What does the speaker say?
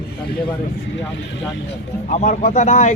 Labour এসেছি, আমি তো জানি না স্যার। আমার কথা না।